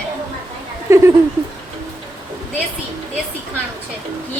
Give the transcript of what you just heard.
દેશી દેશી ખાણું છે. ઘી.